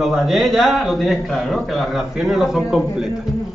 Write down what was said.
Lo de ayer ya lo tienes claro, ¿no? Que las reacciones no son completas.